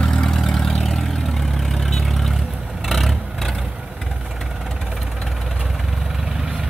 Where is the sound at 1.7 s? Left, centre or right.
Centre.